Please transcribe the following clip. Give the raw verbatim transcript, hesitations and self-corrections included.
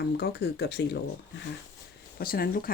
มก็คือเกือบ สี่ โลนะคะ เพราะฉะนั้นลูกค้า